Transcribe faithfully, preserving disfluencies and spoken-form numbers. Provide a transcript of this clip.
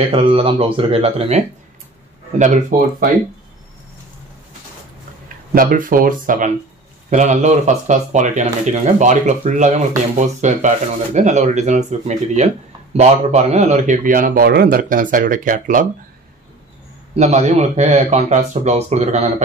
கலரில் தான் ப்ளவுஸ் இருக்குது எல்லாத்துலேயுமே. Double four five, double four seven. இதெல்லாம் நல்ல ஒரு ஃபர்ஸ்ட் கிளாஸ் குவாலிட்டியான மெட்டீரியலுங்க. பாடிக்குள்ள ஃபுல்லாகவே உங்களுக்கு எம்போஸ் பேட்டர்ன் வந்துருது. நல்ல ஒரு designer silk material. Border பாருங்க, நல்ல ஒரு ஹெவியான பார்டர். இந்த இருக்க சாரியோட கேட்லாக். இந்த மாதிரி உங்களுக்கு கான்ட்ராஸ்ட் பிளவுஸ் கொடுத்துருக்காங்க. அந்த.